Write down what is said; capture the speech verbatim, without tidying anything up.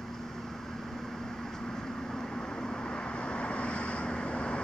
(no speech)